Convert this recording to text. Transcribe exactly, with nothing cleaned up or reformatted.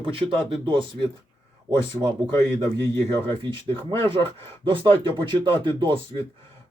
Почитати досвід. Ось вам Україна в її географічних межах. Достатньо почитати досвід.